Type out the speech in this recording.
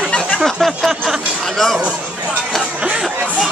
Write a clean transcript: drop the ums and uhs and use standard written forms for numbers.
I know.